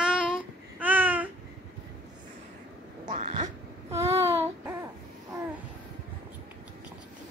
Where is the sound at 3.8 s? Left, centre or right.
Centre.